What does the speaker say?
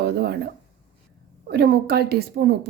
ആണ്. ഒരു 3/4 ടീസ്പൂൺ ഉപ്പ്.